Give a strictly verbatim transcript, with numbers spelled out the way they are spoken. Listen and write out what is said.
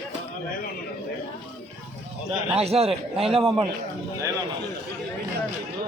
నాగేశ్వరరావు లైన్లో పంపండి.